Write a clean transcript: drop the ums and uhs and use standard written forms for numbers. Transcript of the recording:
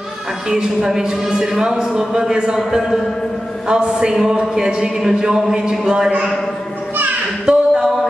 Aqui juntamente com os irmãos, louvando e exaltando ao Senhor, que é digno de honra e de glória, de toda a honra.